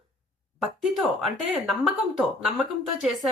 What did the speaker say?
భక్తితో అంటే నమ్మకంతో చేసే.